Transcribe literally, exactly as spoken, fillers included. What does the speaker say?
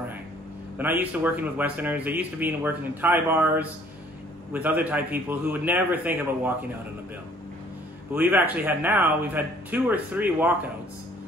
They're not used to working with Westerners. They're used to being working in Thai bars with other Thai people who would never think about walking out on a bill. But we've actually had now, we've had two or three walkouts.